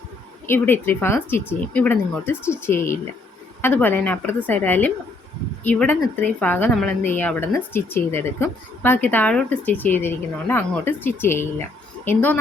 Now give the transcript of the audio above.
ഇവിടെ ഇത്രയും ഭാഗം സ്റ്റിച്ച് ചെയ്യും, ഇവിടെ നിന്ന് ഇങ്ങോട്ട് സ്റ്റിച്ച് ചെയ്യില്ല. അതുപോലെ തന്നെ അപ്പുറത്തെ സൈഡായാലും ഇവിടെ നിന്ന് ഇത്രയും ഭാഗം നമ്മൾ എന്ത് ചെയ്യുക, അവിടെ നിന്ന് സ്റ്റിച്ച് ചെയ്തെടുക്കും. ബാക്കി താഴോട്ട് സ്റ്റിച്ച് ചെയ്തിരിക്കുന്നതുകൊണ്ട് അങ്ങോട്ട് സ്റ്റിച്ച് ചെയ്യില്ല. എന്തോ.